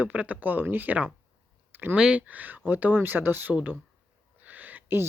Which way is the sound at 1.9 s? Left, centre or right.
Centre.